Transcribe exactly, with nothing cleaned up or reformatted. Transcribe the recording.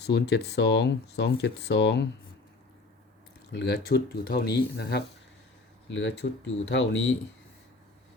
ศูนย์เจ็ดสอง สองเจ็ดสอง เหลือชุดอยู่เท่านี้นะครับ เหลือชุดอยู่เท่านี้